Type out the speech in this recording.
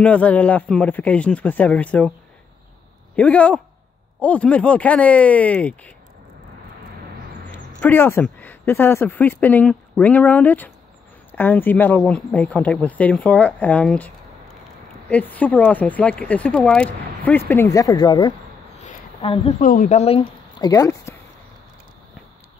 You know that I love modifications with Zephyr, so here we go! Ultimate Volcanic! Pretty awesome. This has a free spinning ring around it, and the metal won't make contact with stadium floor, and it's super awesome. It's like a super wide free spinning Zephyr driver, and this will be battling against